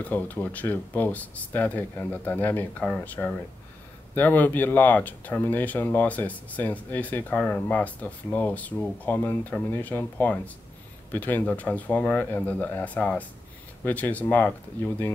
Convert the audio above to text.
To achieve both static and dynamic current sharing. There will be large termination losses since AC current must flow through common termination points between the transformer and the SRs, which is marked using